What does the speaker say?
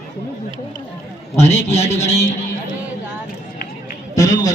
अनेक या ठिकाणी तरुण.